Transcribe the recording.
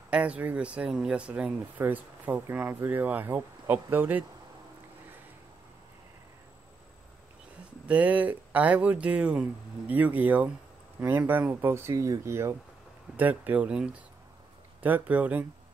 As we were saying yesterday in the first Pokemon video I hope uploaded, there I will do Yu-Gi-Oh! Me and Ben will both do Yu-Gi-Oh! Deck buildings. Deck building.